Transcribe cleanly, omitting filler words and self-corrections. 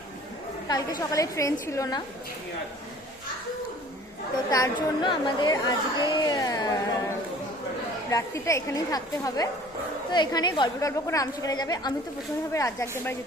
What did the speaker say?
কালকে সকালে ট্রেন ছিল না, তো তার জন্য আমাদের আজকে রাত্রিটা এখানেই থাকতে হবে। তো এখানে গল্প টল্প করে আমশিকারে যাবে। আমি তো প্রচণ্ডভাবে রাত জাগতে পারি।